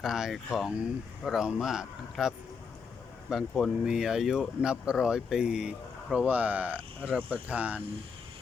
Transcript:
กายของเรามากนะครับ บางคนมีอายุนับร้อยปี เพราะว่ารับประทาน